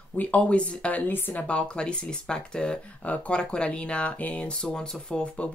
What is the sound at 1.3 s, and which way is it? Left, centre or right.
Speech, left.